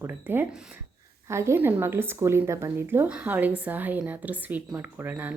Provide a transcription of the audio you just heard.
ಕೊಡುತ್ತೆ. ಹಾಗೆ ನನ್ನ ಮಗಳು ಸ್ಕೂಲಿಂದ ಬಂದಿದ್ಲು, ಅವಳಿಗೂ ಸಹ ಏನಾದರೂ ಸ್ವೀಟ್ ಮಾಡಿಕೊಡೋಣ.